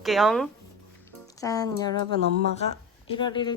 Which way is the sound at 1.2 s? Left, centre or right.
Centre.